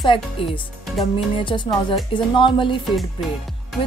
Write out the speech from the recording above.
Fact is, the miniature schnauzer is a normally fed breed with